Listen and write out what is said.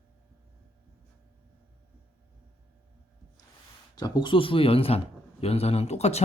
자, 복소수의 연산은 똑같이.